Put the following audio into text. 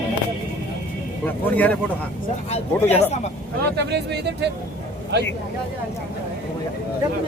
Phone घ्या रे, photo. हा, photo घ्या. तबरेज भाई, इधर ठहर.